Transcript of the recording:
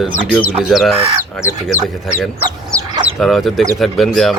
ভিডিওগুলি যারা আগে থেকে দেখে থাকেন তারা হয়তো দেখে থাকবেন যে।